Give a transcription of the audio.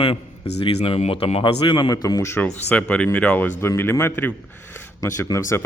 З різними мотомагазинами, тому що все перемірялось до міліметрів. Значить, не все.